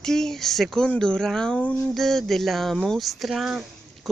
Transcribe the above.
Secondo round della mostra.